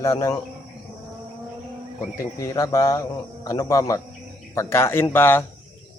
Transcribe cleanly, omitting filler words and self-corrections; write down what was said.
Ng konting pira ba, o ano ba, pagkain ba.